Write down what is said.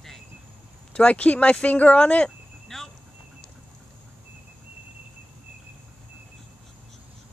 Do I keep my finger on it? Nope.